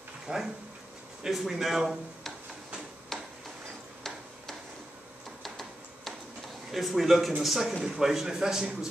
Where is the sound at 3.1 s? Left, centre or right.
Centre.